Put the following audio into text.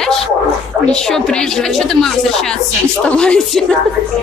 Еще приезжай. Я не хочу домой возвращаться. Оставайся.